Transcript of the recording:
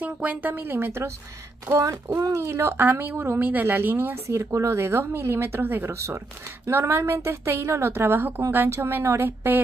50 milímetros con un hilo amigurumi de la línea círculo de 2 milímetros de grosor. Normalmente este hilo lo trabajo con ganchos menores, pero